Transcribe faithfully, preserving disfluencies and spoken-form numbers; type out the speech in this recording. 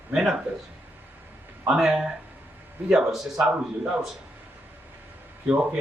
મહેનત કરજે અને બીજા વર્ષે સારું રિઝલ્ટ આવશે. કે ઓકે.